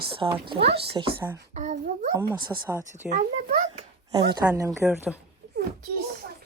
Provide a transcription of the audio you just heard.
Saatli 180. Ama masa saati diyor. Anne bak. Evet annem, gördüm.